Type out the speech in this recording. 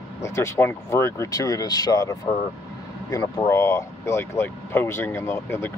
Like there's one very gratuitous shot of her in a bra, like posing in the